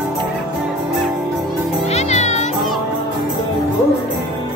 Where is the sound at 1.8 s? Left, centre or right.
Left.